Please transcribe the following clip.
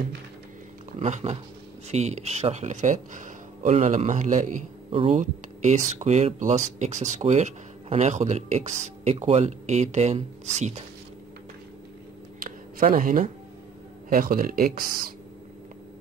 كنا إحنا في الشرح اللي فات قلنا لما هنلاقي root a square plus x square هناخد ال x equal a tan theta. فأنا هنا هاخد ال x.